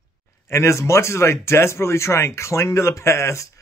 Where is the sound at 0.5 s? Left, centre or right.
Left.